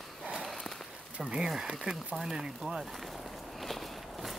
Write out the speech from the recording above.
From here, I couldn't find any blood.